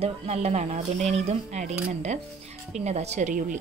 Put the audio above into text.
നല്ലതാണ്, അതുകൊണ്ട് ഞാൻ ഇതും ആഡ് ചെയ്യുന്നുണ്ട്. പിന്നെ അതാ ചെറിയുള്ളി.